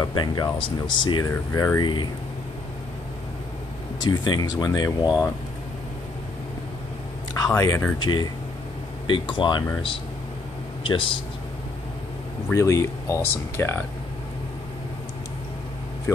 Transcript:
Bengals and you'll see they're very do things when they want, high energy, big climbers, just really awesome cat. Feel